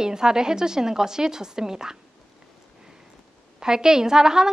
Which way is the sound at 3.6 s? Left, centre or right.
Centre.